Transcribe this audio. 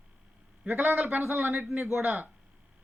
వికలాంగుల పెన్షన్లన్నింటినీ కూడా.